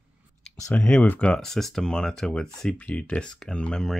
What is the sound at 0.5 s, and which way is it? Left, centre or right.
Speech, centre.